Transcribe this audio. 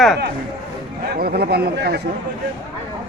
পরে ফেলা পান না।